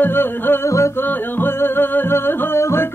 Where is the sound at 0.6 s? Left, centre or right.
Left.